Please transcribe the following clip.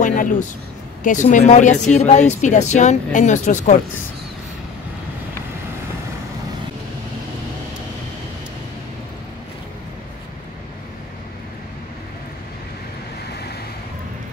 Buena luz. Que su memoria sirva de inspiración en nuestros cortes.